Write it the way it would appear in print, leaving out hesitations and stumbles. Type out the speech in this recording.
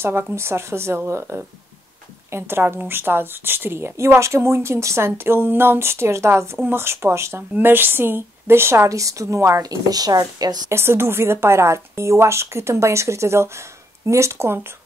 Estava a começar a fazê-la entrar num estado de histeria. E eu acho que é muito interessante ele não nos ter dado uma resposta, mas sim deixar isso tudo no ar e deixar essa dúvida pairar. E eu acho que também a escrita dele neste conto